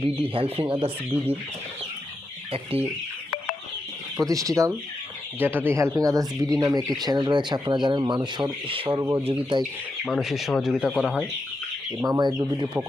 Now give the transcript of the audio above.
BD, helping others বিডির একটি প্রতিষ্ঠান, যেটাতে helping others BD নামে একটি চ্যানেল রয়েছে। আপনারা জানেন, মানুষ সর্বযোগিতায় মানুষের সহযোগিতা করা হয়। এই মামা এগ্রো বিডির পক্ষ।